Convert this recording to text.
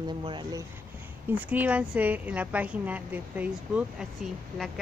De Moraleja. Inscríbanse en la página de Facebook, así, La